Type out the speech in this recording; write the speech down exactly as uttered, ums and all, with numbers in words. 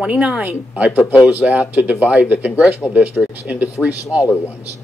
twenty-nine. I propose that to divide the congressional districts into three smaller ones.